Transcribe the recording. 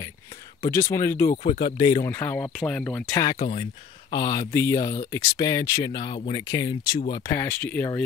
But just wanted to do a quick update on how I planned on tackling the expansion when it came to pasture area.